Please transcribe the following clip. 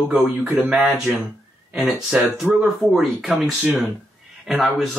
Logo you could imagine, and it said Thriller 40 coming soon. And I was